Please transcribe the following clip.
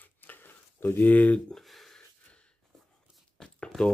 तो